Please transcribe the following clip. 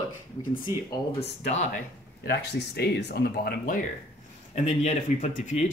We can see all this dye, it actually stays on the bottom layer. And then yet if we put the pH